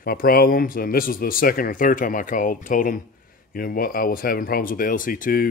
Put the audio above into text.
my problems. And this was the second or third time I called, told them, you know, what I was having problems with the LC2.